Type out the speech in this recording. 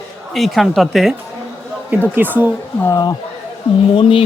এইখানটাতে কিন্তু কিছু মণি।